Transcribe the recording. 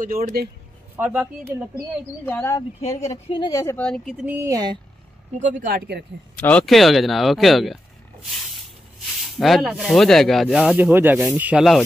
जोड़ दें। और बाकी ये जो लकड़ियाँ इतनी ज़्यादा बिखेर के रखी हुई ना, जैसे पता नहीं कितनी है, उनको भी काट के रखें। ओके हो गया जनाब, ओके हो गया। आज हो जाएगा, आज हो जाएगा इंशाल्लाह हो।